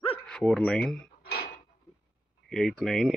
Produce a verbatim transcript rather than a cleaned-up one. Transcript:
Four nine eight nine.